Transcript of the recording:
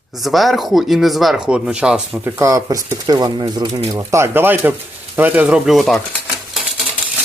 Зверху і не зверху одночасно. Така перспектива незрозуміла. Так, давайте я зроблю отак.